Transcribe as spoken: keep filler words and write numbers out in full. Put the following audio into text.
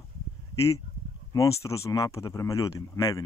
i monstruoznog napada prema ljudima, nevinim.